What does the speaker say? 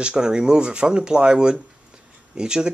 Just going to remove it from the plywood, each of the